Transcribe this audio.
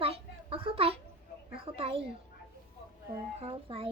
ไป เอาเข้าไป เอาเข้าไป เอาเข้าไป